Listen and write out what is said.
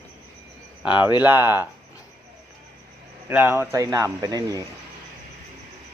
เวลาเราใส่น้ำไปในนี้